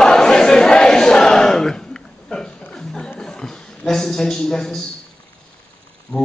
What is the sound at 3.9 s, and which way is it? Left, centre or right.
Speech, centre.